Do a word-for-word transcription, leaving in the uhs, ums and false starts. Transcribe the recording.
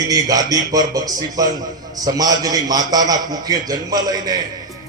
ગાદી પર બક્ષીપંચ સમાજની માતાના કુખે જન્મ લઈને.